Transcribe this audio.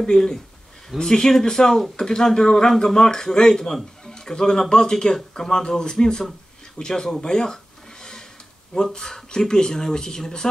Корабельный. Стихи написал капитан первого ранга Марк Рейтман, который на Балтике командовал эсминцем, участвовал в боях. Вот три песни на его стихи написал.